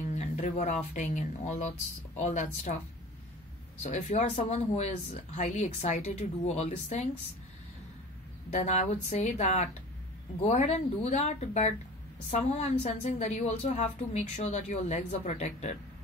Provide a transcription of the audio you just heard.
And river rafting and all that stuff. So if you are someone who is highly excited to do all these things, then I would say that go ahead and do that. But somehow I'm sensing that you also have to make sure that your legs are protected.